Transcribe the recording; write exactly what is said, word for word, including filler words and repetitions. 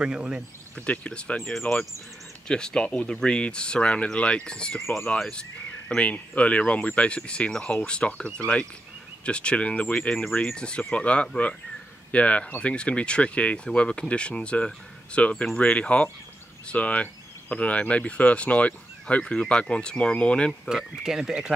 Bring it all in. Ridiculous venue, like just like all the reeds surrounding the lakes and stuff like that. It's, I mean, earlier on we basically seen the whole stock of the lake just chilling in the in the reeds and stuff like that. But yeah, I think it's gonna be tricky. The weather conditions are sort of been really hot, so I don't know, maybe first night, hopefully we'll bag one tomorrow morning. But Get, getting a bit of